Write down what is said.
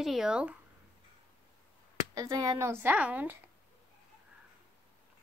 Video. This thing has no sound.